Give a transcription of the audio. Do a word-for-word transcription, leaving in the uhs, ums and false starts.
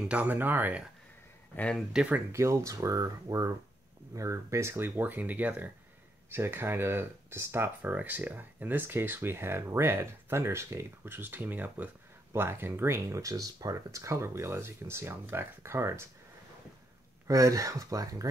Dominaria, and different guilds were were were basically working together to kind of to stop Phyrexia. In this case, we had red, Thunderscape, which was teaming up with black and green, which is part of its color wheel, as you can see on the back of the cards. Red with black and green.